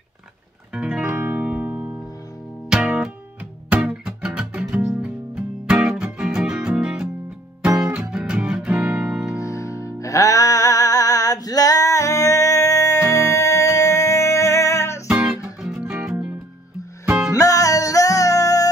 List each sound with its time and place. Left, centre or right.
0.7 s music: centre
9.4 s music: left
15.0 s music: centre
17.3 s music: left